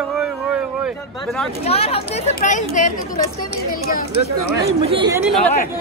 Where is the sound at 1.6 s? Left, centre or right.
Left.